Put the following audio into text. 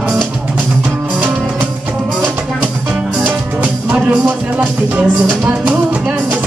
Mademoiselle Madruga.